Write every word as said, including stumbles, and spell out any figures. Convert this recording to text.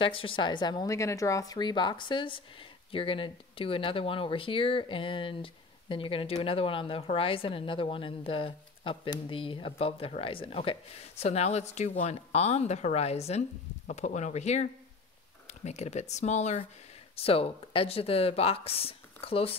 Exercise, I'm only gonna draw three boxes. You're gonna do another one over here, and then you're gonna do another one on the horizon, another one in the up in the above the horizon. Okay, so now let's do one on the horizon. I'll put one over here, make it a bit smaller. So edge of the box, close.